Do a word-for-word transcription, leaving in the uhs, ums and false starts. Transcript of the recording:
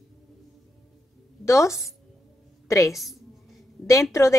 dos, tres. Dentro de